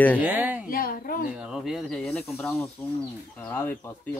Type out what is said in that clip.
Bien. Le agarró. Le agarró fiebre. Ayer le compramos un jarabe y pastilla.